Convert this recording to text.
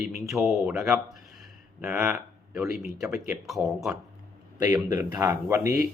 หมิงโชว์นะครับ นะฮะเดี๋ยวลีหมิงจะไปเก็บของก่อน เตรียมเดินทางวันนี้